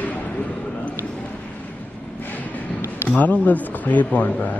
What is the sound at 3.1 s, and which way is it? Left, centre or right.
Speech, left.